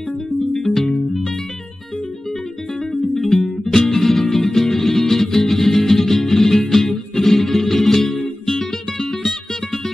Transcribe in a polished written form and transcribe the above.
(no speech)